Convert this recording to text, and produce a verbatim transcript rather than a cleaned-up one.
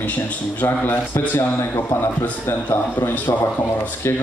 Miesięcznik Żagle, specjalnego pana prezydenta Bronisława Komorowskiego.